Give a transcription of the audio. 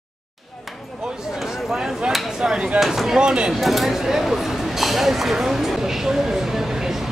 Oysters, clams, right beside you guys. Come on in.